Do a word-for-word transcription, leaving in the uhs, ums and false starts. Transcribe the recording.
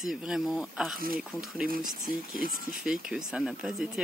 C'est vraiment armé contre les moustiques et ce qui fait que ça n'a pas été